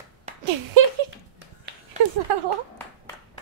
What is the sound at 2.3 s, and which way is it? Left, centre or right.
Speech, right.